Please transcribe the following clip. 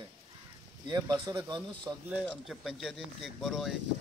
हे बासोरा गांवान सगळे आमच्या पंचायतीन एक बरो एक.